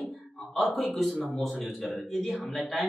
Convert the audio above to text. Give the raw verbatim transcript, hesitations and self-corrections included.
अर्को equation of motion use गरेर यदि हामीलाई टाइम।